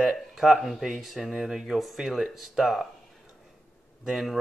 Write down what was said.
That cotton piece and you'll feel it stop. Then